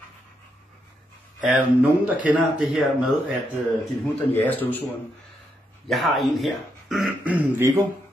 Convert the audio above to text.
Er der nogen, der kender det her med, at din hund den jager støvsugeren? Jeg har en her, Viggo.